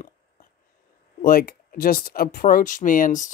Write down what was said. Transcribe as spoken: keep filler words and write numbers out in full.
like, just approached me and